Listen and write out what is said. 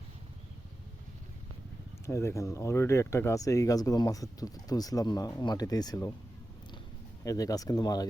এই দেখেন অলরেডি একটা গাছ, এই গাছগুলো মাছে তুলছিলাম না, মাটিতেই ছিল। এই যে গাছ কিন্তু মারা।